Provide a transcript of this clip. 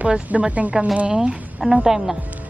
Tapos dumating kami, anong time na?